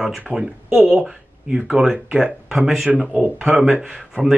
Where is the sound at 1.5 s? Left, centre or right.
Centre.